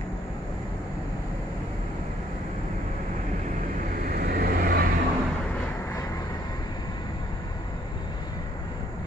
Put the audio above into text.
(no speech)